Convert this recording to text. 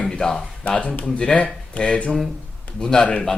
입니다. 낮은 품질의 대중 문화를.